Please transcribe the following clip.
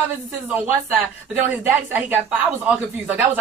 and sisters on one side, but then on his daddy's side, he got five. I was all confused. Like, that was